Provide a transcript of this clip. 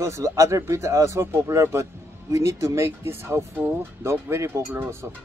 Because other breeds are so popular, but we need to make this Haofu dog very popular also.